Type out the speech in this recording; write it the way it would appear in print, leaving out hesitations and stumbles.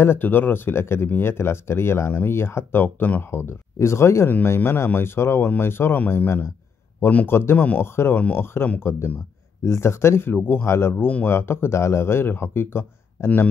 زالت تدرس في الأكاديميات العسكرية العالمية حتى وقتنا الحاضر. إذ غير الميمنة ميسرة والميسرة ميمنة، والمقدمة مؤخرة والمؤخرة مقدمة، لتختلف الوجوه على الروم. ويعتقد على غير الحقيقة أن.